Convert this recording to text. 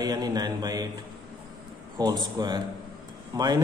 यानी 9/8 whole square minus.